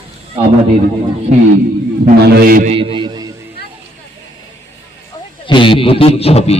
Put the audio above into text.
আমাদের সেই হিমালয়ের সেই প্রতিচ্ছবি।